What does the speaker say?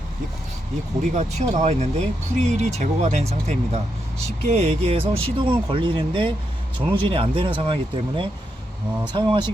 이 고리가 튀어나와 있는데 프리휠이 제거가 된 상태입니다. 쉽게 얘기해서 시동은 걸리는데 전후진이 안 되는 상황이기 때문에 사용하시기